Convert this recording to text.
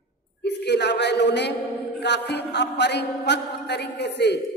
इसके अलावा इन्होंने काफी अपरिपक्व तरीके से।